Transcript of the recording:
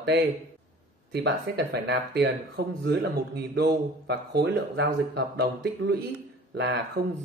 Thì bạn sẽ cần phải nạp tiền không dưới là 1.000 đô và khối lượng giao dịch hợp đồng tích lũy là không.